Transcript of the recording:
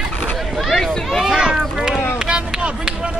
Grayson, roll out. Bring the ball. Bring the runner.